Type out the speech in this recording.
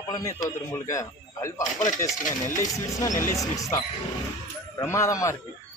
பழமே தோத்துரும் போலுக்க. அல்வா அவ்வளோ டேஸ்ட்டுங்க. நெல்லை ஸ்வீட்ஸ்னால் நெல்லை ஸ்வீட்ஸ் தான், பிரமாதமாக இருக்குது.